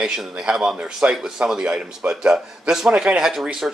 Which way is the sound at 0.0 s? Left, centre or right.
Centre.